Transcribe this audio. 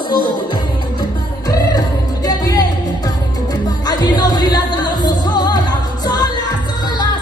Sola. Qué bien. Allí nos dilatamos sola, sola, sola.